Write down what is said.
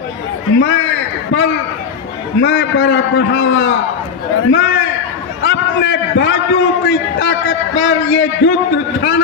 मैं बल, मैं बड़ा बढ़ावा, मैं अपने बाजू की ताकत पर ये युद्ध ठाना।